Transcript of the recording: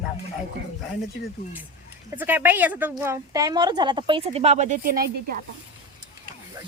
आपण ऐकतो जाय ना तिथे तू. त्याचं काय बाई, याचा तर टायमावरच झाला. आता पैसा ते बाबा देते नाही देते आता.